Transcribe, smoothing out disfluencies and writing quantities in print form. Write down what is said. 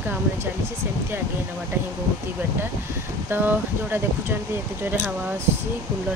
କାମରେ ଚାଲିଛି, ସେମିତି ଆଗେଇ ନେବାଟା ହିଁ ବହୁତ ହି ବେଟର୍। ତ ଯେଉଁଟା ଦେଖୁଛନ୍ତି, ଏତେ ଜୋରେ ହାୱା ଆସୁଛି, କୁଲର୍।